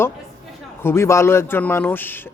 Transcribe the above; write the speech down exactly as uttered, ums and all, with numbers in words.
খুবই ভালো একজন মানুষ।